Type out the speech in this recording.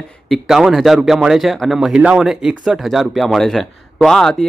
51,000 રૂપિયા મળે છે અને મહિલાઓને 61,000 રૂપિયા મળે છે. તો આ હતી.